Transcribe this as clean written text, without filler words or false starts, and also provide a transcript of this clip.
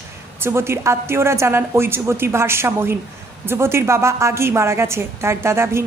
যুবতীর আত্মীয়রা জানান, ওই যুবতী ভারসাম্যহীন। যুবতীর বাবা আগেই মারা গেছে, তার দাদা ভিন।